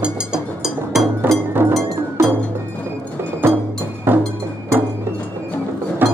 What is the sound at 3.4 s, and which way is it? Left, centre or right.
Music, right.